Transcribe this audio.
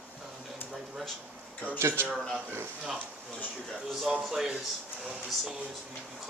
in the right direction. Coaches there or not there? No. Just you guys. It was all players, all the seniors. We